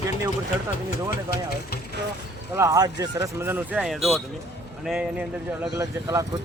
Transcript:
ગેટની ઉપર ચડતા તમે જુઓ ને તો અહીંયા હસ્ત કલા આર્ટ જે સરસ મજાનું છે અહીંયા જુઓ તમે. અને એની અંદર જે અલગ અલગ જે કલાકૃતિ.